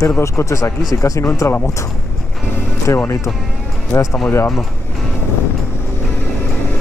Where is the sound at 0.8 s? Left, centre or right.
Left.